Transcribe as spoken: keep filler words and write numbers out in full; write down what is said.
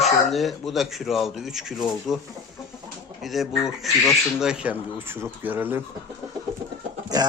Şimdi bu da kilo aldı. üç kilo oldu. Bir de bu kilosundayken bir uçurup görelim.